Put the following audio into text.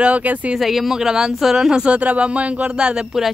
Creo que si seguimos grabando solo nosotras vamos a engordar de pura.